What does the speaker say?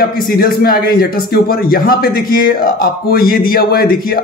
आपकी सीरियल्स में आ गए इंजेक्टर्स के ऊपर। यहाँ पे देखिए आपको ये दिया हुआ है, देखिए।